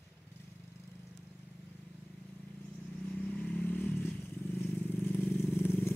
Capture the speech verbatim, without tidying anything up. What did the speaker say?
(no speech)